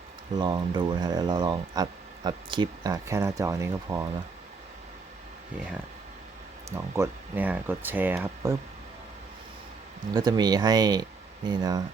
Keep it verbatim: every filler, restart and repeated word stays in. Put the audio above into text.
ลองดูนะฮะเดี๋ยวเราลองอัดอัดคลิปอ่ะแค่หน้าจอนี้ก็พอนะ โอเคฮะ ลองกดเนี่ยกดแชร์ครับปุ๊บ มันก็จะมีให้นี่นะ